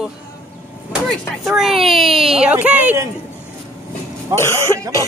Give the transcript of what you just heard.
3. 3. Okay. Come on.